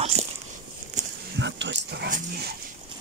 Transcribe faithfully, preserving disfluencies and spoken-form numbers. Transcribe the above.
На той стороне.